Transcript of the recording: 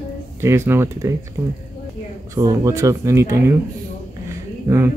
Do you guys know what today is? Come. So what's up? Anything new?